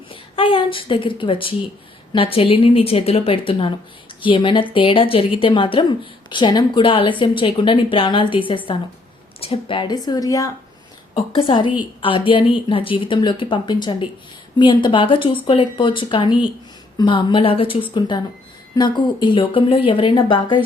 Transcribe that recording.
అయాన్ష్ దగ్గరికి వచ్చి, నా చెల్లిని నీ చేతిలో పెడుతున్నాను. ఏమైనా తేడా జరిగితే మాత్రం క్షణం కూడా ఆలస్యం చేయకుండా నీ ప్రాణాలు తీసేస్తాను చెప్పాడు సూర్య. ఒక్కసారి ఆద్యాని నా జీవితంలోకి పంపించండి. మీ అంత బాగా చూసుకోలేకపోవచ్చు, కానీ మా అమ్మలాగా చూసుకుంటాను. నాకు ఈ లోకంలో ఎవరైనా బాగా